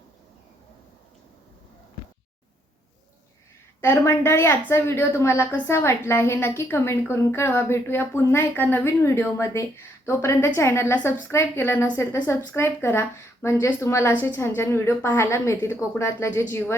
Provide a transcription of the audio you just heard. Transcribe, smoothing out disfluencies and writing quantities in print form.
तर मंडळी, आजचा व्हिडिओ तुम्हाला कसा वाटला हे नक्की कमेंट करून कळवा. भेटूया पुन्हा एका नवीन व्हिडिओमध्ये. तोपर्यंत चॅनलला सबस्क्राईब केलं नसेल तर सबस्क्राईब करा, म्हणजेच तुम्हाला असे छान छान व्हिडिओ पाहायला मिळतील. कोकणातलं जे जीवन.